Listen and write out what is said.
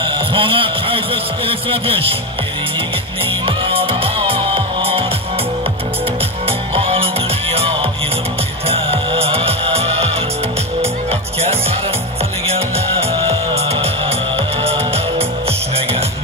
Xona qaytish elektropesh. Yigitning murodi bor, moli dunyo yig'ib ketar. Otga sarf qilganlar.